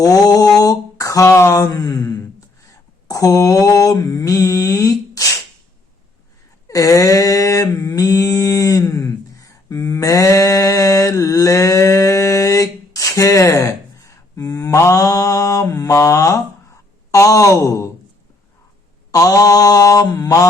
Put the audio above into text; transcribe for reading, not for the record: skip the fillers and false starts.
Okan, komik, emin, meleke, mama, al, ama.